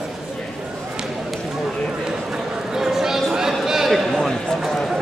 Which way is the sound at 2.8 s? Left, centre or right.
Centre.